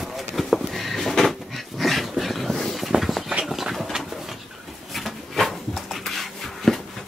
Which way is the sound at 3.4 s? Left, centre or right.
Centre.